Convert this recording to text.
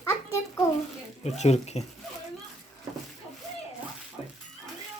아, 뜨거워. 그렇지, 이렇게.